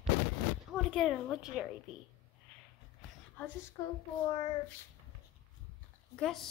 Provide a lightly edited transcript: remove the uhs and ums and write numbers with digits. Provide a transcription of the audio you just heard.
I want to get a legendary bee. I'll just go for, I guess.